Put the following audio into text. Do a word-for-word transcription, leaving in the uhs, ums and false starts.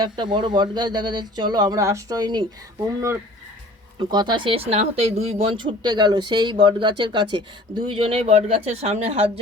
একটা বড় বটগাছ দেখা যাচ্ছে, চলো আমরা আশ্রয় নিই। উমনোর কথা শেষ না হতেই দুই বোন ছুটতে গেল সেই বটগাছের কাছে। দুইজনেই বটগাছের সামনে হাত।